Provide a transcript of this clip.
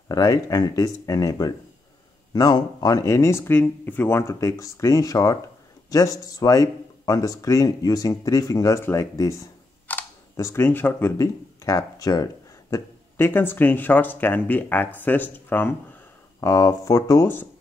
right and it is enabled. Now on any screen, if you want to take screenshot, just swipe on the screen using three fingers like this. The screenshot will be captured. The taken screenshots can be accessed from photos.